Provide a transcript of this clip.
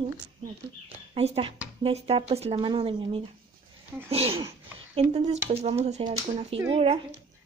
Ahí está, ya está pues la mano de mi amiga. Entonces pues vamos a hacer alguna figura.